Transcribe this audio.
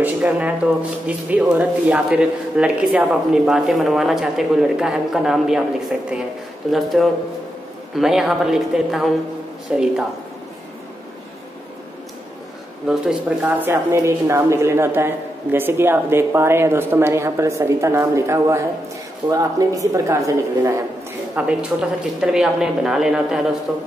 करना है। तो जिस भी औरत या फिर लड़की से आप अपनी बातें मनवाना चाहते हैं, कोई लड़का है, उनका नाम भी आप लिख सकते हैं। तो दोस्तों मैं यहाँ पर लिख देता हूँ सरिता। दोस्तों इस प्रकार से आपने भी एक नाम लिख लेना होता है। जैसे कि आप देख पा रहे हैं दोस्तों, मैंने यहाँ पर सरिता नाम लिखा हुआ है और आपने भी इसी प्रकार से लिख लेना है। अब एक छोटा सा चित्र भी आपने बना लेना होता है दोस्तों।